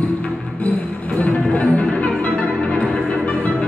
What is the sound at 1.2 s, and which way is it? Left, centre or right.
Music, left.